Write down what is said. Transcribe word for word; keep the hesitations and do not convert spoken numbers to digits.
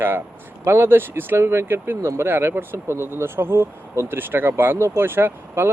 বাংলাদেশ ইসলামী ব্যাংকের পিন নম্বরে আড়াই পার্সেন্ট প্রণোদনা সহ উনত্রিশ টাকা বাহান্ন পয়সা।